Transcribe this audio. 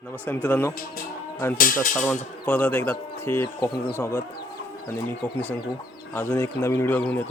नमस्कार मित्रांनो, आणि तुमचा सर्वांचं परत एकदा थेट कोकणातून स्वागत. आणि मी कोकणी संकू अजून एक नवीन व्हिडिओ घेऊन येतो.